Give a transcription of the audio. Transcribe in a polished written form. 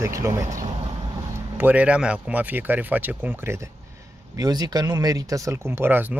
De kilometri. Părerea mea, acum fiecare face cum crede. Eu zic că nu merită să-l cumpărați. Nu.